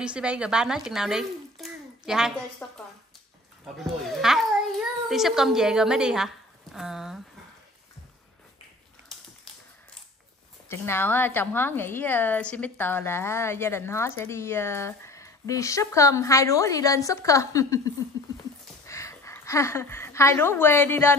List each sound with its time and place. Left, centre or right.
0.0 s a child's voice: centre
10.7 s a woman's voice: centre